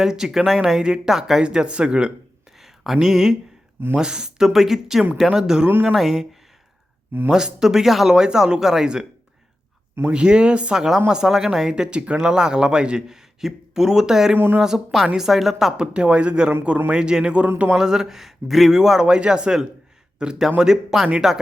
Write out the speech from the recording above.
Chicken आहे नाही ते टाकायचं त्यात सगळं आणि मस्तपैकी चिमट्यानं धरून का नाही मस्तपैकी हलवाय चालू करायचं. मग हे सगळा मसाला का नाही त्या चिकनला लागला पाहिजे. ही पूर्वतयारी म्हणून असं पाणी साईडला तापत ठेवायचं गरम करून, म्हणजे जेणेकरून तुम्हाला जर ग्रेव्ही वाढवायची असेल तर त्यामध्ये पाणी टाकायचं.